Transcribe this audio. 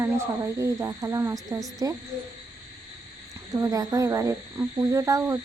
আমি সবাইকেই দেখালাম আস্তে আস্তে। তো দেখো এবারে পুজোটাও।